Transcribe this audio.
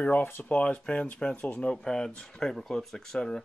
Your office supplies, pens, pencils, notepads, paper clips, etc.